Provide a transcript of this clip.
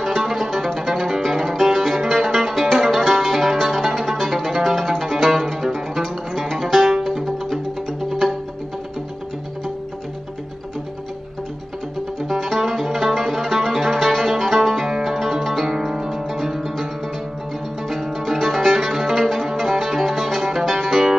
(no speech)